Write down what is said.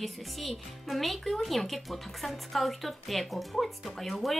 ですし、メイク用品を結構たくさん使う人って、こうポーチとか汚れ